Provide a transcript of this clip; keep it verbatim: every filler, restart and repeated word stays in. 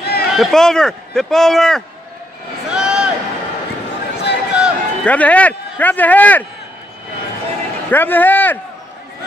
Hip over, hip over. Grab the head, grab the head. Grab the head.